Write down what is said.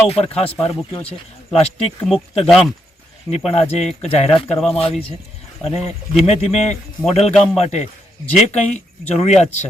ઉપર ખાસ ભાર મૂક્યો છે. પ્લાસ્ટિક મુક્ત ગામની પણ આજે એક જાહેરાત કરવામાં આવી છે અને ધીમે ધીમે મોડલ ગામ માટે જે કંઈ જરૂરિયાત છે.